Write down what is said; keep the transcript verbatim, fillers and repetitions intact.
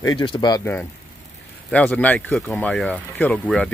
They just about done. That was a night cook on my uh, kettle grill.